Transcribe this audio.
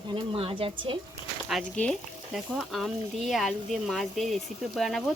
এখানে মাছ আছে। আজকে দেখো আম দিয়ে আলু দিয়ে মাছ দিয়ে রেসিপি বানাবো।